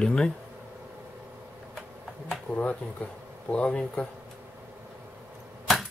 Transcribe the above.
Длины. Аккуратненько, плавненько.